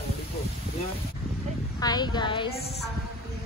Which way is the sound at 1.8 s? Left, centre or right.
Centre.